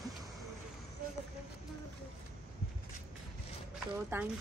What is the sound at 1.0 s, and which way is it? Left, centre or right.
Run, right.